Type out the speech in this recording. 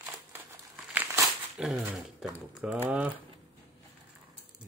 Kita buka.